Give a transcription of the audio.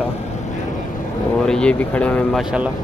और ये भी खड़े हुए हैं माशाल्लाह।